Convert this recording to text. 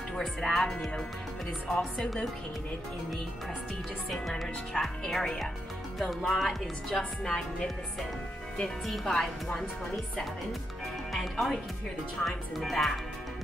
Dorset Avenue, but is also located in the prestigious St. Leonard's Tract area. The lot is just magnificent, 50 by 127, and oh, you can hear the chimes in the back.